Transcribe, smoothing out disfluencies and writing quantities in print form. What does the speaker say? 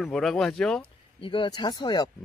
뭐라고 하죠? 이거 자소엽.